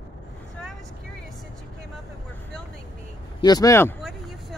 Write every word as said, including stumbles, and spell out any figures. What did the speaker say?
So I was curious, since you came up and were filming me. Yes, ma'am. What are you filming?